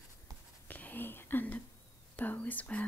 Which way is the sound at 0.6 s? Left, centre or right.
Left.